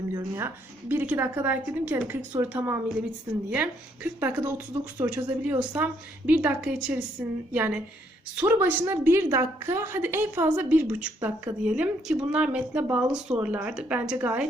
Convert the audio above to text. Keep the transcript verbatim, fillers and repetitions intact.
Diyorum ya. bir iki dakika daha ekledim ki hani kırk soru tamamıyla bitsin diye. kırk dakikada otuz dokuz soru çözebiliyorsam bir dakika içerisinde, yani soru başına bir dakika, hadi en fazla bir buçuk dakika diyelim ki bunlar metne bağlı sorulardı. Bence gayet